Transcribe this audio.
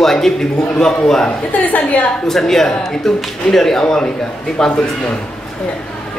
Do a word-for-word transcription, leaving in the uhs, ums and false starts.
Wajib di buku kedua keluar. Itu tulisan dia. Tulisan dia. Itu ini dari awal nih, Kak. Ini pantun semua. Iya.